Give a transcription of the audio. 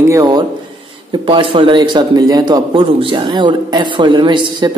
और ये 5 फोल्डर एक साथ मिल जाए तो आपको रुक जाना है और एफ फोल्डर में इससे।